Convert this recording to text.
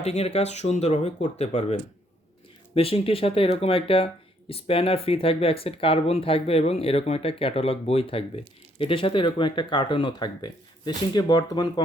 কাটিংয়ের কাজ সুন্দরভাবে করতে পারবেন। মেশিনটির সাথে এরকম একটা স্প্যানার ফ্রি থাকবে, এক সেট কার্বন থাকবে এবং এরকম একটা ক্যাটালগ বই থাকবে। এটার সাথে এরকম একটা কার্টনও থাকবে। মেশিনটির বর্তমান।